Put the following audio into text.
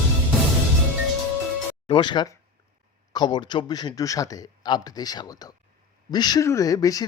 নমস্কার, খবর 24 ইন্টুর সাথে আপনাদের স্বাগত। বিশ্বজুড়ে বেশির।